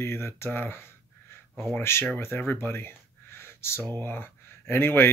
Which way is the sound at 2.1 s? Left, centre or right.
Left.